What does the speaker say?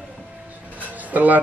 Setelah